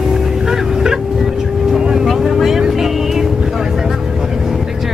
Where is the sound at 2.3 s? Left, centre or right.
Centre.